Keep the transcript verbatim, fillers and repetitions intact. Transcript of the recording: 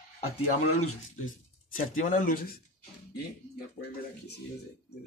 Activamos las luces. Entonces, se activan las luces y ya pueden ver aquí, sí, desde, desde